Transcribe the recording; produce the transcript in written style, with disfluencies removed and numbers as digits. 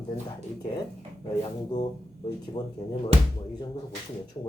된다. 이렇게 양도의 기본 개념을 뭐 이 정도로 보시면 충분히.